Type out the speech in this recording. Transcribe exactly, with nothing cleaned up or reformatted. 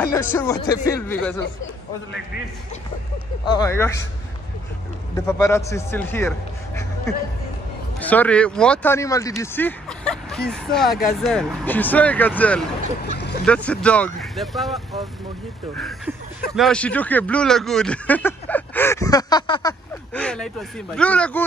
I'm not sure what I filmed because I was, I was like this. Oh my gosh. The paparazzi is still here. Sorry, what animal did you see? She saw a gazelle. She saw a gazelle. That's a dog. The power of mojito. No, she took a blue lagoon. Huyu anaitwa Simba. Blue Lagoon.